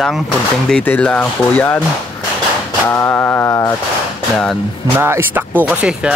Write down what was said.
Kunting detail lang po yan. At yan, na-stock po kasi kaya.